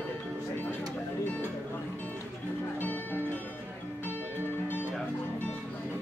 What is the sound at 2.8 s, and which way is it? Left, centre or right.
Music, left.